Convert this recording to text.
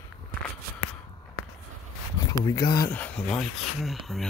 That's what we got. The lights here.